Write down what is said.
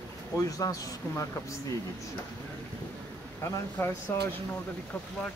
O yüzden Suskunlar Kapısı diye geçiyor. Hemen karşı ağacın orada bir kapı var.